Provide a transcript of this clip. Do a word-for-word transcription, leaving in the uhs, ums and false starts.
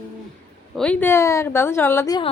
ওই দেখ দাদু জানলা দিয়ে।